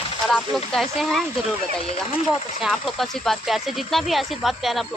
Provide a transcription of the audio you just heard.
और आप लोग कैसे हैं ज़रूर बताइएगा। हम बहुत अच्छे हैं, आप लोग का आशीर्वाद प्यार से, जितना भी आशीर्वाद प्यार आप लोग।